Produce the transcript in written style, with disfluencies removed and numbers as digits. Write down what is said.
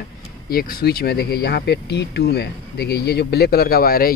एक स्विच में। देखिए यहाँ पे T2 में, देखिए ये जो ब्लैक कलर का वायर है।